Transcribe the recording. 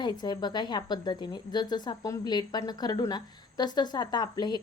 घ्यायचं आहे बघा ह्या पद्धतीने. जसं आपण ब्लेड पण खरडू ना तसं तसं आता आपलं हे.